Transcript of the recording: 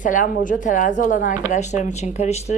Yükselen burcu terazi olan arkadaşlarım için karıştıracağım.